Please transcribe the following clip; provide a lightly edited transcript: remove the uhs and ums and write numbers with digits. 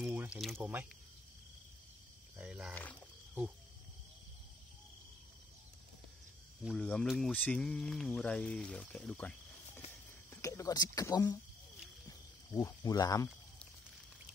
งูนะเห็นมันผมไหม ลายลาย งูเหลือมหรืองูสิงงูอะไรเดี๋ยวแกะดูก่อน แกะดูก่อนสิครับผม งูหลาม